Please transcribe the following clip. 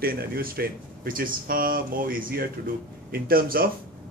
A new strain, which is far more easier to do in terms of